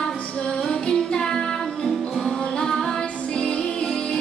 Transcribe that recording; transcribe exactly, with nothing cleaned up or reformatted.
Was looking down and all I see.